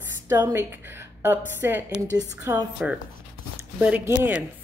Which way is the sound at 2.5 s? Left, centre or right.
Right.